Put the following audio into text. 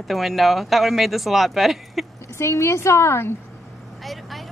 The window. That would have made this a lot better. Sing me a song. I